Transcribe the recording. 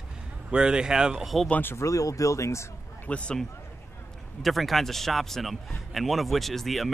where they have a whole bunch of really old buildings with some different kinds of shops in them, and one of which is the